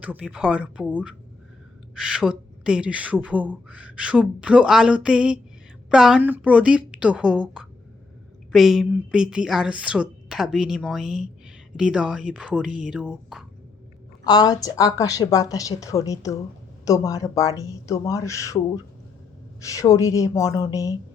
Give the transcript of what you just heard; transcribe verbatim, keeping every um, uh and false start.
তুমি ভরপুর। সত্যের শুভ শুভ্র আলোতে প্রাণ প্রদীপ্ত হোক, প্রেম প্রীতি আর শ্রদ্ধা বিনিময়ে হৃদয় ভরিয়ে রোক। আজ আকাশে বাতাসে ধ্বনিত তোমার বাণী, তোমার সুর, শরীরে মননে।